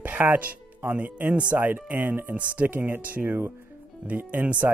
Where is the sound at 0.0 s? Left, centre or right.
Right.